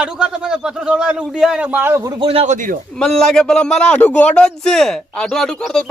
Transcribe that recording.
આડું કરતો મને પથ્થર છોડવા એટલે ઉડી આવે ને મારો ભૂડું ફોડી નાખો દીધો. મને લાગે પેલા મારા આઢું ગોડો જ છે, આઢું આઢું કરતો.